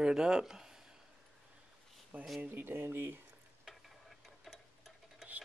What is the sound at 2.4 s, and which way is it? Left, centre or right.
Speech, right.